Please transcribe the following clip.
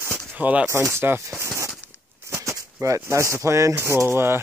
All that fun stuff. But that's the plan. We'll